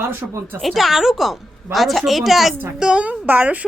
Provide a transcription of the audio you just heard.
1250। এটা আরো কম। আচ্ছা, এটা একদম 1200।